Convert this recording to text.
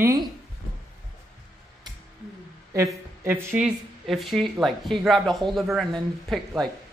Me, if she like he grabbed a hold of her and then picked like.